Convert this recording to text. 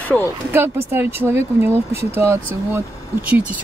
Как поставить человека в неловкую ситуацию? Вот, учитесь.